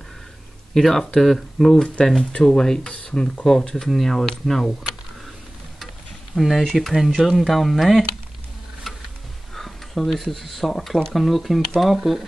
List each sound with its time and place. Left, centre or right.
0.7 s speech: centre
2.9 s speech: left
3.4 s speech: centre
6.3 s speech: centre
6.6 s speech: centre
8.9 s a sound: centre
9.5 s speech: centre